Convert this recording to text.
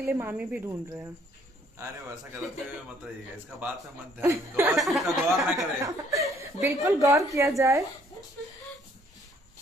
लिए मामी भी ढूंढ रहे हैं। अरे वैसा गलत मत रहिएगा, इसका बात में मत ध्यान, गौर ना करे। बिल्कुल गौर किया जाए।